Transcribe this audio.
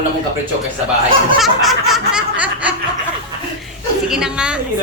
Mong kapritsyo kaysa sa bahay mo. Sige na nga.